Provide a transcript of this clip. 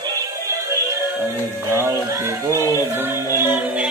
अरे वाह, देखो बम बम।